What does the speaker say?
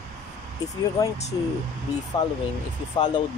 If you're going to be following, if you followed